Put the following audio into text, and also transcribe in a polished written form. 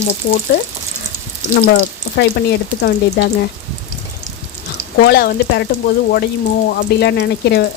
நம்ம போட்டு நம்ம ஃப்ரை பண்ணி எடுத்துக்க வேண்டியதுதாங்க. கோலா வந்து பெரட்டும் போது உடையுமோ அப்படிலாம் நினைக்கிற.